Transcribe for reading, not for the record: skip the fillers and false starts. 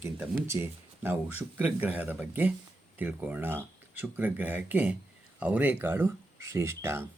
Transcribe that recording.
ಕ್ಕಿಂತ ಮುಂಚೆ ನಾವು ಶುಕ್ರಗ್ರಹದ ಬಗ್ಗೆ ತಿಳ್ಕೊಳ್ಳೋಣ. ಶುಕ್ರಗ್ರಹಕ್ಕೆ ಅವರೇಕಾಳು ಶ್ರೇಷ್ಠ.